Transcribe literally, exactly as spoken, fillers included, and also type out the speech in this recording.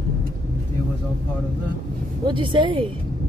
It was all part of the. What'd you say?